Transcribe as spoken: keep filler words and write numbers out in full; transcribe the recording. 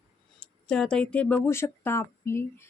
तर आता इथे बघू शकता आपली.